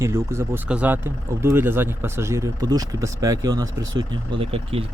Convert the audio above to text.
Люк, забув сказати, обдуви для задніх пасажирів, подушки безпеки у нас присутня велика кількість.